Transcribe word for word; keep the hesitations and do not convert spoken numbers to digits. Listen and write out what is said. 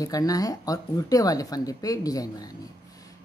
करना है और उल्टे वाले फंदे पे डिज़ाइन बनानी है।